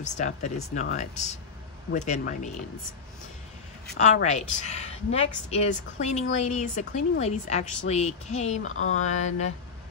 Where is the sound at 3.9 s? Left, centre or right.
Left.